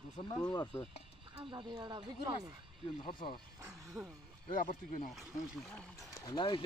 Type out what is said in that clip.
কোন মারছে? আবার তুই না। না।